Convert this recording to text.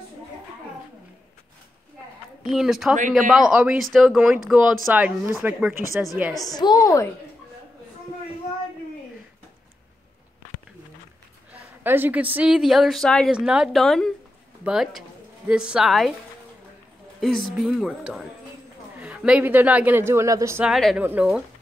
Ian is talking about, are we still going to go outside? And Miss McMurchie says yes. Boy! Somebody lied to me. As you can see, the other side is not done, but this side is being worked on. Maybe they're not going to do another side, I don't know.